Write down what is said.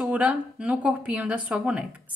No corpinho da sua boneca.